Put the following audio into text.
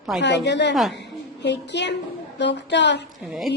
Faydalı. Faydalı. Ha. Hekim, doktor. Evet.